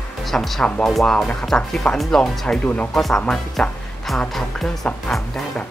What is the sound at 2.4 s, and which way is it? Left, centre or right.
Speech, centre.